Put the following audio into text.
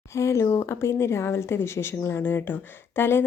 Hello, അപ്പോൾ ഇന്ന് രാവിലത്തെ വിശേഷങ്ങളാണ് കേട്ടോ. തലേന്ന്.